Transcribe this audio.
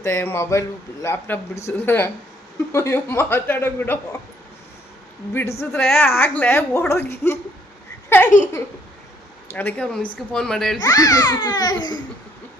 ಮತ್ತೆ mobile, laptop ಬಿಡಿಸಿದ್ರೆ, ಅಯ್ಯೋ, ಮಾತಾಡೋ ಬಿಡು, ಬಿಡಿಸಿದ್ರೆ ಆಗ್ಲೇ ಓಡೋಗಿ. ಅದಕ್ಕೆ ಅವ್ರ ಮಿಸ್ಗೆ ಫೋನ್ ಮಾಡಿ ಹೇಳ್ತೀನಿ.